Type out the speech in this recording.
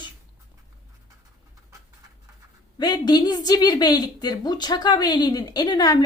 Ve denizci bir beyliktir. Bu Çaka Beyliği'nin en önemli